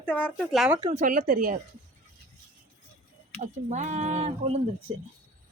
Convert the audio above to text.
வார்த்தை லவக்குன்னு சொல்ல தெரியாது. சும்மா விழுந்துருச்சு.